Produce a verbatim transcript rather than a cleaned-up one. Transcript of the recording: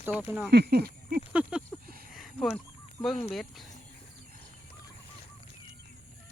ตัวพี่น้อง พุ่นเบิ้งเบ็ด